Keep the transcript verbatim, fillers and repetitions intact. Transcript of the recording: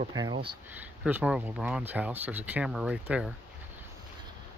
Panels. Here's more of LeBron's house. There's a camera right there.